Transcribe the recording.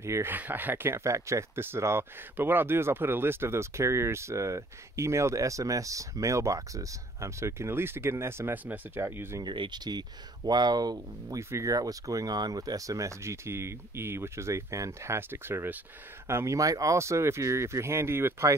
Here, I can't fact check this at all, but what I'll do is I'll put a list of those carriers' email to SMS mailboxes, so you can at least get an SMS message out using your HT while we figure out what's going on with SMS GTE, which is a fantastic service. You might also, if you're handy with Python,